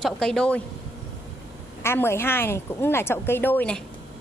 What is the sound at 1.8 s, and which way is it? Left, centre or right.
A woman's voice, centre.